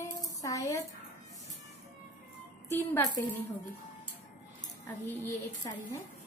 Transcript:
शायद 3 बार पहनी होगी। अभी ये एक साड़ी है।